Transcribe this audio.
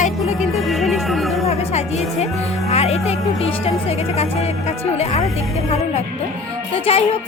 লাইটগুলো কিন্তু ভীষণই সুন্দরভাবে সাজিয়েছে। আর এটা একটু ডিস্টেন্স হয়ে গেছে, কাছে কাছে হলে আরও দেখতে ভালো লাগতো। তো যাই হোক।